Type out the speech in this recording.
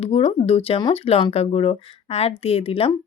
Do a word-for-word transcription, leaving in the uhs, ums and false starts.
গুঁড়ো, দু চামচ লঙ্কা গুঁড়ো, আর দিয়ে দিলাম।